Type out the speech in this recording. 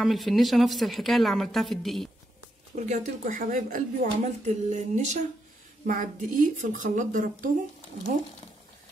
اعمل في النشا نفس الحكاية اللي عملتها في الدقيق. ورجعت لكم يا حبايب قلبي وعملت النشا مع الدقيق في الخلاط، ضربتهم اهو.